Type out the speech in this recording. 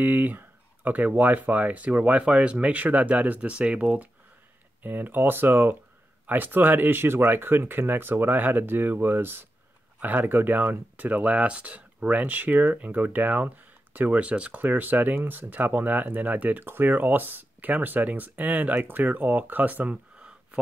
Okay, Wi-Fi. See where Wi-Fi is? Make sure that that is disabled. And also, I still had issues where I couldn't connect, so what I had to do was I had to go down to the last wrench here and go down to where it says clear settings and tap on that, and then I did clear all camera settings, and I cleared all custom